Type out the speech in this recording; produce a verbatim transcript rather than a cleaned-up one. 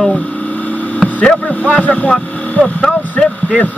Sempre faça com a total certeza.